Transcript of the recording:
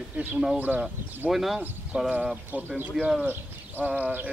Es una obra buena para potenciar.